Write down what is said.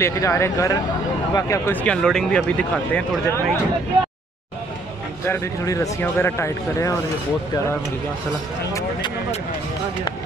लेके जा रहे हैं घर। बाकी आपको इसकी अनलोडिंग भी अभी दिखाते हैं थोड़ी देर में ही। इधर भी थोड़ी रस्सियाँ वगैरह टाइट करें और ये बहुत प्यारा मिल गया। चलो।